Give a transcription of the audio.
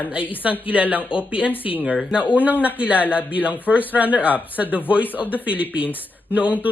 Ay isang kilalang OPM singer na unang nakilala bilang first runner-up sa The Voice of the Philippines noong